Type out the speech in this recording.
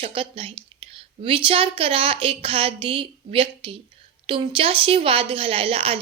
शकत नाही. विचार करा, एखादी व्यक्ती तुमच्याशी वाद घालायला आली.